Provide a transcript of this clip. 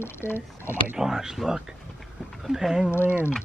This. Oh my gosh, look. A penguin.